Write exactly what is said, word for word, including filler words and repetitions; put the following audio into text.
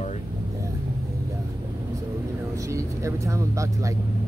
Yeah, and uh, so, you know, she, every time I'm about to like